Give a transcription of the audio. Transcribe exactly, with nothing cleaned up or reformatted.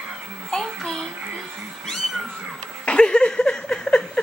Hey, baby.